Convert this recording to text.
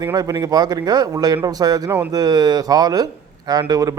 இப்போ நீங்கள் பார்க்குறீங்க, உள்ள என்ட்ரன்ஸ் ஆயாச்சுன்னா வந்து ஹாலு அண்டு ஒரு.